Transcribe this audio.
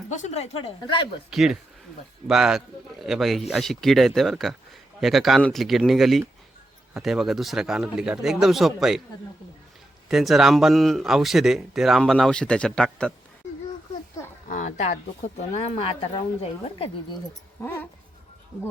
बसून राह थोड्या वेळ. राय बस. कीड बा, हे बघा, ही अशी कीड आहे ते बरं का. एका कानातली कीड निघाली, आता हे बघा दुसऱ्या कानातली काढते. एकदम सोपं आहे. त्यांचं रामबाण औषध आहे, ते रामबाण औषध त्याच्यात टाकतात. हा, दात दुखतो ना, मग आता राहून जाईल बरं का दीदी. हा.